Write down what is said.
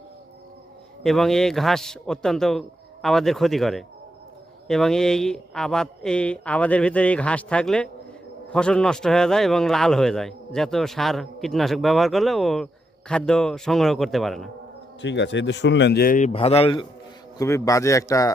এবং এই ঘাস অত্যন্ত আবাদের ক্ষতি করে এবং এই আবাদের ভিতরে এই ঘাস থাকলে ফসল নষ্ট হয়ে যায় এবং লাল হয়ে যায়। যত সার কীটনাশক ব্যবহার করলে ও খাদ্য সংগ্রহ করতে পারে না। ঠিক আছে, এই তো শুনলেন যে এই ভাদাল খুবই বাজে একটা।